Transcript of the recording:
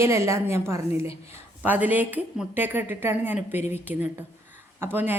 അല്ല എന്ന് ഞാൻ പറഞ്ഞില്ലേ. അപ്പോൾ അതിലേക്ക് മുട്ടയൊക്കെ ഇട്ടിട്ടാണ് ഞാൻ ഉപ്പേരി വെക്കുന്നത് കേട്ടോ. അപ്പോൾ ഞാൻ.